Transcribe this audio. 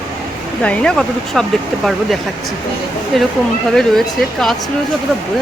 জানি না কতটুকু সব দেখতে পারবো, দেখাচ্ছি। এরকমভাবে রয়েছে, কাজ রয়েছে, অতটা বোঝা।